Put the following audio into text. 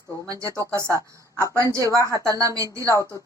म्हणजे तो कसा, आपण जेव्हा हातांना मेहंदी लावतो.